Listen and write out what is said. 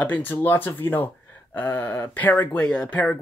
I've been to lots of, you know, Paraguay.